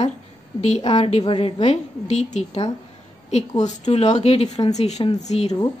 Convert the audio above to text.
Dr divided by d theta equals to log a differentiation 0.